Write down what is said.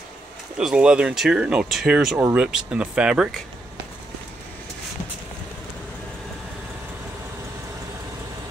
There's a leather interior, no tears or rips in the fabric.